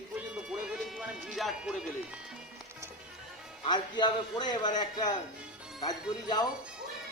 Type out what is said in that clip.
পর্যন্ত পড়ে ফেলেছি, মানে বিরাট পড়ে ফেলেছি। আর কি হবে পড়ে, এবারে একটা কাজ করি, যাও।